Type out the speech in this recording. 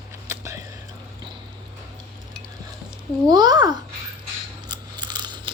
ว้า